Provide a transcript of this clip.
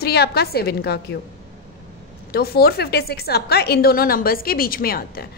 3 आपका 7 का क्यूब। तो 456 आपका इन दोनों नंबर्स के बीच में आता है।